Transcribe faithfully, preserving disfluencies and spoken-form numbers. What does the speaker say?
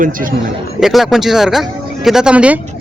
पंचवीस. एक लाख पंचवीस हजार का? किती दातामध्ये आहे?